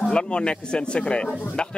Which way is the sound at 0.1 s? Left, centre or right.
Centre.